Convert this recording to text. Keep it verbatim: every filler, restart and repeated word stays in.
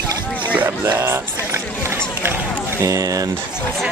Grab that. And